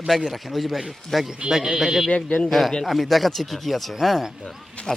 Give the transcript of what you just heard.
ব্যাগে রাখেন, ওই যে ব্যাগে ব্যাগে ব্যাগে ব্যাগে। ব্যাগ দেন, ব্যাগ দেন। হ্যাঁ, আমি দেখাচ্ছি কি কি আছে। হ্যাঁ।